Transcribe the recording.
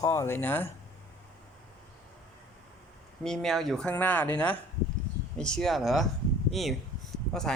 พ่อเลยนะ มีแมวอยู่ข้างหน้าด้วยนะ ไม่เชื่อเหรอ นี่พ่อถ่าย